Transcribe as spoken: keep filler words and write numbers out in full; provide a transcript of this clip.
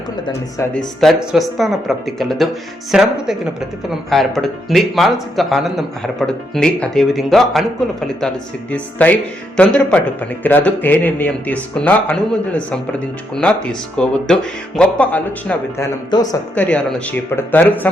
అనుకున్న దాన్ని సాధిస్తారు. స్వస్థాన ప్రాప్తి కలదు. శ్రమకు తగిన ప్రతిఫలం ఏర్పడుతుంది. మానసిక ఆనందం ఏర్పడుతుంది. అదేవిధంగా అనుకూల ఫలితాలు సిద్ధిస్తాయి. తొందరపాటు పనికిరాదు. ఏ నిర్ణయం తీసుకున్నా అనుమతులను సంప్రదించుకున్నా తీసుకోవద్దు. గొప్ప ఆలోచన విధానంతో సత్కార్యాలను చేపడతారు.